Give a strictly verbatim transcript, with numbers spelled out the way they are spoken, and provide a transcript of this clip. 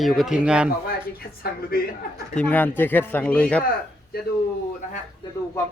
อยู่กับทีมงาน บอกว่าเจ๊แคทสั่งลุย ทีมงานเจแคทสั่งลุยครับ จะดูนะฮะจะดูความ